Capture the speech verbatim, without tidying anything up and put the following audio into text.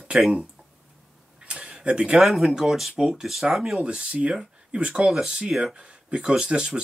King. It began when God spoke to Samuel the seer. He was called a seer because this was